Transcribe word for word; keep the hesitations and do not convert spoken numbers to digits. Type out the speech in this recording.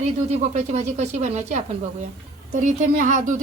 ही दुधी भोपळ्याची भाजी कशी बनवायची आपण बघूया. तर इथे मी हा दुधी.